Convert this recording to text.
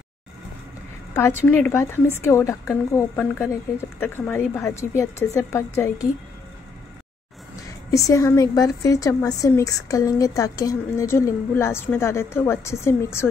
5 minute बाद हम इसके और ढक्कन को ओपन करेंगे, जब तक हमारी भाजी भी अच्छे से पक जाएगी। इसे हम एक बार फिर चम्मच से मिक्स कर लेंगे ताकि हमने जो नींबू लास्ट में डाले थे वो अच्छे से मिक्स हो।